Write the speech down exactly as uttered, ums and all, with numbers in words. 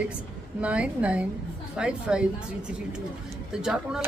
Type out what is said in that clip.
Six nine nine five five three three two. तर ज्या कोणाला.